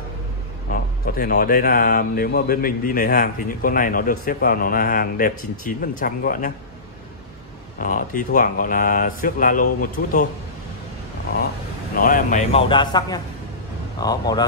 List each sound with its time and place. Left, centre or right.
0.7 s speech: left
7.8 s speech: left
11.9 s a man's voice: left; by 14.4 s centre